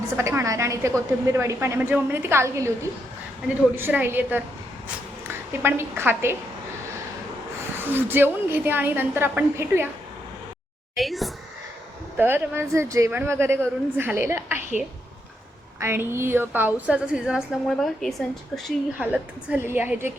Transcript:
चपाती खाणार आहे आणि इथे कोथिंबीर वडी पण आहे, म्हणजे मम्मीने ती काल केली होती आणि थोडीशी राहिली आहे, तर ती पण मी खाते. जेवून घेते आणि नंतर आपण भेटूया. Guys, तर माझं जेवण वगैरे करून झालेलं आहे आणि पावसाचा सीझन असल्यामुळे बघा केसांची कशी हालत झालेली आहे. जे.